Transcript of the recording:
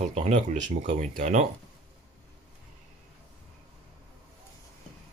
نخلطو هنا كلش المكون تاعنا.